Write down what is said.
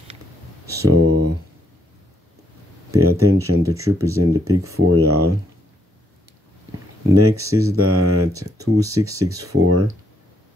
So pay attention to triples in the pick 4, y'all. Next is that 2664.